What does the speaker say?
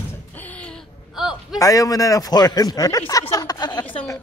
Oh, basta Ayaw mo na ng foreigner? Isang.